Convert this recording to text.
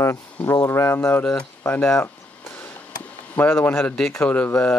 Roll it around though to find out. My other one had a date code of